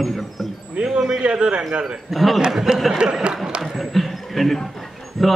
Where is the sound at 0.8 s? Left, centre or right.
Centre.